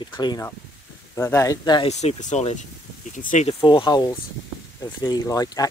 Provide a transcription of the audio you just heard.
Clean up, but that is super solid. You can see the four holes of the like.